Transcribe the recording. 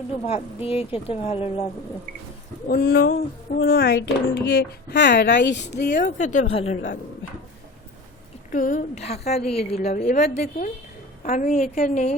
শুধু ভাত দিয়েই খেতে ভালো লাগবে, অন্য কোনো আইটেম দিয়ে, হ্যাঁ রাইস দিয়েও খেতে ভালো লাগবে। একটু ঢাকা দিয়ে দিলাম। এবার দেখুন আমি এখানে